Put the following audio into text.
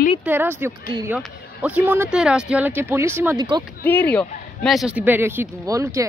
Τεράστιο κτίριο, όχι μόνο τεράστιο αλλά και πολύ σημαντικό κτίριο μέσα στην περιοχή του Βόλου και